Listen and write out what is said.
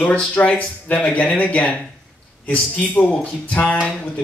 Lord strikes them again and again. His people will keep time with the